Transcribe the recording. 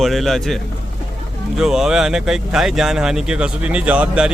ભરેલા છે. જો હવે આને કંઈક થાય, જાનહાનિ કે કશું, એની જવાબદારી.